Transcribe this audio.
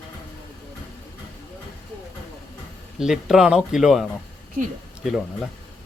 ലിറ്ററാണോ kilo ആണോ? Kilo. Kilo ആണല്ലേ?